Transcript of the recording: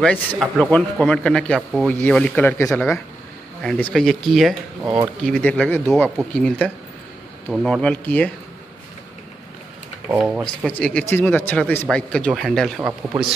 Guys आप लोगों को कमेंट करना कि आपको ये वाली कलर कैसा लगा। एंड इसका ये की है और की भी देख लगे, दो आपको की मिलता है, तो नॉर्मल की है। और इसको एक चीज़ मुझे अच्छा लगता है इस बाइक का जो हैंडल है आपको पूरी।